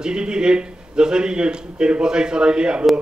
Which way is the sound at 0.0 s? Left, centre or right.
Right.